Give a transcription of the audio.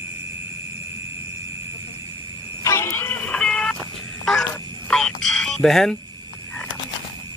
बहन।